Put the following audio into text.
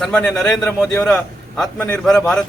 ಸನ್ಮಾನ್ಯ ನರೇಂದ್ರ ಮೋದಿಯವರ ಆತ್ಮನಿರ್ಭರ ಭಾರತ.